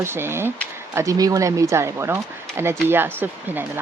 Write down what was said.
ရှင်ဒီမေးခွန်းလည်းမေးကြတယ်ပေါ့နော်။ Energy က switch ဖြစ်နိုင်သလား။